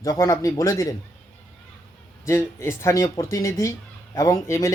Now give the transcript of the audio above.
যখন আপনি বলে দিলেন যে স্থানীয় প্রতিনিধি এবং এমএলএ।